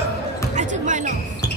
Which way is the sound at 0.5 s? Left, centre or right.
Right.